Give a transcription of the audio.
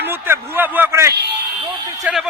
মুহূর্তে ভুয়া ভুয়া করে দৌড় দিচ্ছেন এবং।